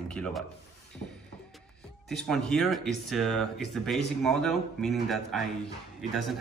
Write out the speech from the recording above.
Kilowatt. This one here is the basic model, meaning that it doesn't